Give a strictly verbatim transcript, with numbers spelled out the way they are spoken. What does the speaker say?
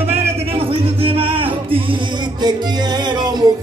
Tenemos un tema. A ti te quiero, mujer.